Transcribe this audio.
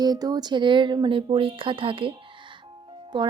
যেহেতু ছেলের মানে পরীক্ষা থাকে, পড়া।